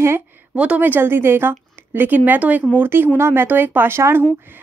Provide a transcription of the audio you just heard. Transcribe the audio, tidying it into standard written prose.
है वो तो मैं जल्दी देगा, लेकिन मैं तो एक मूर्ति हूँ ना, मैं तो एक पाषाण हूँ।